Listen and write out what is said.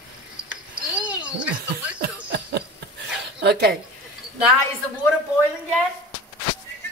It's delicious. Okay. Now, is the water boiling yet?